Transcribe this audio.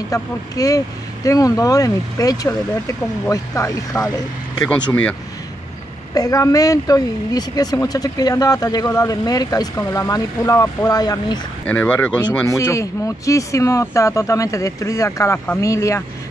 ¿Por qué? Tengo un dolor en mi pecho de verte como vos estás, hija. ¿Qué consumía? Pegamento, y dice que ese muchacho que ya andaba hasta llegó a darle merca y cuando la manipulaba por ahí a mi hija. ¿En el barrio consumen mucho? Sí, muchísimo, está totalmente destruida acá la familia.